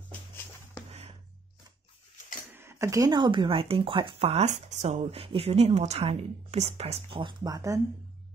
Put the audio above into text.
Again, I'll be writing quite fast, so if you need more time, please press pause button.